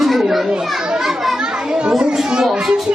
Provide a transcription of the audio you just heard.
오, 좋아.